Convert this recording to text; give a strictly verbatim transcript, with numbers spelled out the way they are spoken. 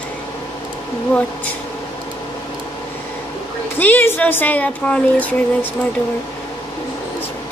What? Please don't say that Pawnee is right next to my door.